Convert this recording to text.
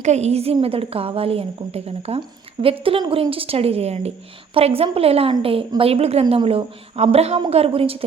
ఇంకా easy method కావాలి అనుకుంటే కనుక వ్యక్తులను గురించి స్టడీ చేయండి. ఫర్ ఎగ్జాంపుల్ ఎలా అంటే బైబిల్ గ్రంథంలో అబ్రహాము గారి గురించి.